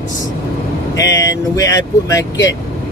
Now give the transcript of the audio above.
And where I put my cat.